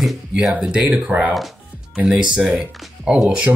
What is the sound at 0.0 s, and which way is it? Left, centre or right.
Speech, centre.